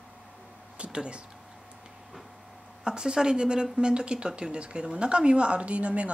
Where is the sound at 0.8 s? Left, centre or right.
Right.